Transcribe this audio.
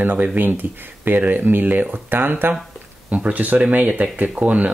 1920x1080, un processore MediaTek con